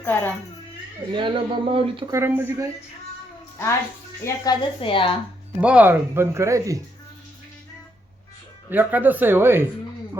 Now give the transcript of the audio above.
तुकाराम. ज्ञानोबा माऊली तुकाराम म्हणजे काय? आज एकादश आहे. बर, बंद कराय ती. एकादश आहे होय.